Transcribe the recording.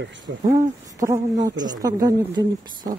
Что? Странно, а что ж тогда нигде не писали?